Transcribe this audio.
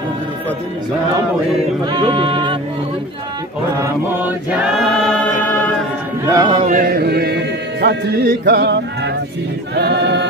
Na wewe, pamoja na wewe katika.